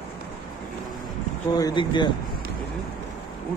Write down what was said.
তো এদিক দিয়ে।